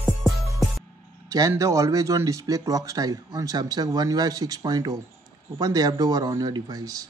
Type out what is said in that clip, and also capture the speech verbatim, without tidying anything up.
Change the always on display clock style on Samsung One U I six point oh. Open the app drawer on your device.